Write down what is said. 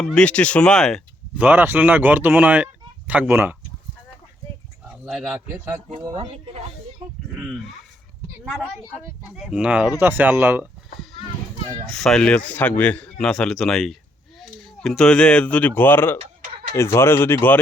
বৃষ্টির সময় ঝড় আসলে না ঘর তো মনে হয় থাকবো না। আল্লাহ রাখলে থাকবো বাবা। না, ওটা তো আছে, আল্লাহ চাইলে থাকবে, না চাইলে তো নাই। কিন্তু ওই যে যদি ঘর এই ঝড়ে যদি ঘর।